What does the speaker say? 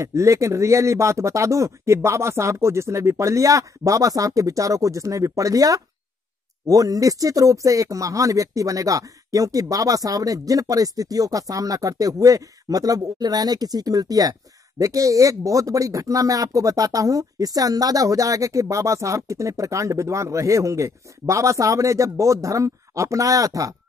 लेकिन रियली बात बता दूं कि बाबा साहब को जिसने भी पढ़ लिया, बाबा साहब के विचारों को जिसने भी पढ़ लिया, वो निश्चित रूप से एक महान व्यक्ति बनेगा, क्योंकि बाबा साहब ने जिन परिस्थितियों का सामना करते हुए मतलब रहने की सीख मिलती है। देखिए, एक बहुत बड़ी घटना मैं आपको बताता हूं, इससे अंदाजा हो जाएगा कि बाबा साहब कितने प्रकांड विद्वान रहे होंगे। बाबा साहब ने जब बौद्ध धर्म अपनाया था।